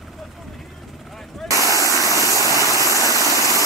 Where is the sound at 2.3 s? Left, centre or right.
Right.